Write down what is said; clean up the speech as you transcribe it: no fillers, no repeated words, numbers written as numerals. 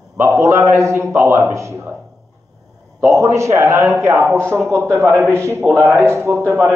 বা পোলারাইজিং পাওয়ার বেশি হয়। তখনই সে অ্যানায়নকে আকর্ষণ করতে পারে বেশি, পোলারাইজড করতে পারে।